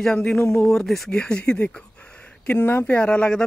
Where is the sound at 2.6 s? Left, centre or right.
Left.